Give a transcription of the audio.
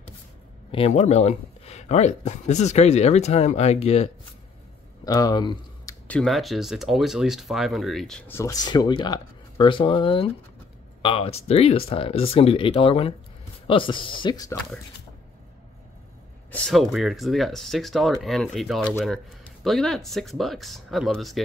And watermelon. All right, this is crazy. Every time I get two matches, it's always at least 500 each. So let's see what we got. First one. Oh, it's 3 this time. Is this going to be the $8 winner? Oh, it's the $6. It's so weird because they got a $6 and an $8 winner. But look at that, $6. I love this game.